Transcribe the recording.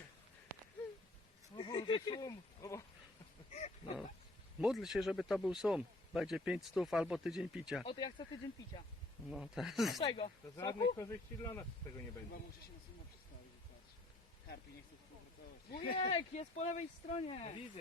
O Boże, sum! No. Módl się, żeby to był sum. Będzie 5 stów albo tydzień picia. O, to ja chcę tydzień picia. No tak. Czego? To żadnych korzyści dla nas z tego nie będzie. Chyba muszę się na suma przestawić, patrz. Karpi nie chce współpracować. Wujek, jest po lewej stronie. Widzę.